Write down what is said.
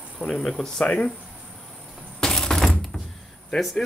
Kann ich mal kurz zeigen. Das